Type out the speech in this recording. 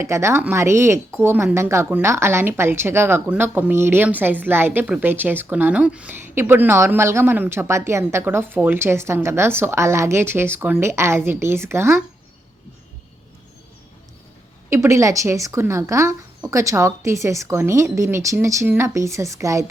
కదా, మరీ ఎక్కువ మందం కాకుండా అలానే పల్చగా కాకుండా ఒక మీడియం సైజులో అయితే ప్రిపేర్ చేసుకున్నాను. ఇప్పుడు నార్మల్గా మనం చపాతీ అంతా కూడా ఫోల్డ్ చేస్తాం కదా, సో అలాగే చేసుకోండి యాజ్ it ఈస్గా. ఇప్పుడు ఇలా చేసుకున్నాక ఒక చాక్ తీసేసుకొని దీన్ని చిన్న చిన్న పీసెస్గా అయితే